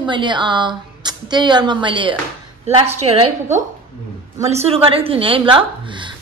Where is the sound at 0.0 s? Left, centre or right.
Centre.